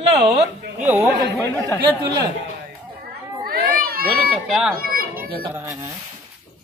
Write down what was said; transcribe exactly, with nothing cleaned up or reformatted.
लो ये हो तो गोलू चाचा। के तुले गोलू चाचा देख रहे हैं।